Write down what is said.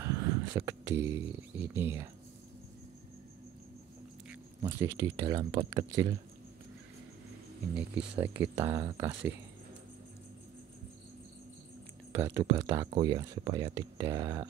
Segede ini ya, masih di dalam pot kecil. Ini bisa kita kasih batu batako ya, supaya tidak